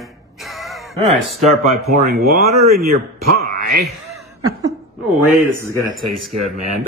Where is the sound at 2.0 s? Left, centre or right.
Right.